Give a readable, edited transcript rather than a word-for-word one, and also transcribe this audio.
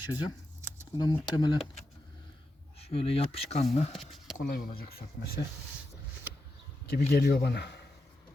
Uğraşacağım. Bu da muhtemelen şöyle yapışkanla kolay olacak sökmesi gibi geliyor bana.